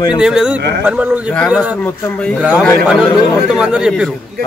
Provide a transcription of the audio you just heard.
ఏం లేదు, ఇప్పుడు పని వాళ్ళు చెప్పారు కదా, గ్రామం పనులు మొత్తం అందరు చెప్పారు.